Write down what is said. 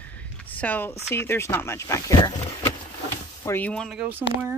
So, see, there's not much back here. Where do you want to go somewhere?